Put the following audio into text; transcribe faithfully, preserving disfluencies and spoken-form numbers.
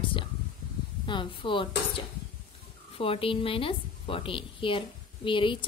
Step. Now fourth step, fourteen minus fourteen. Here we reach.